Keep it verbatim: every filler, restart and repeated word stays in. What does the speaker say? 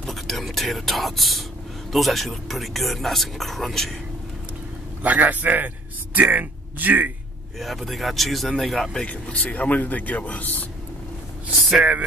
Look at them tater tots. Those actually look pretty good, nice and crunchy. Like I said, stingy. Yeah, but they got cheese and they got bacon. Let's see, how many did they give us? Seven.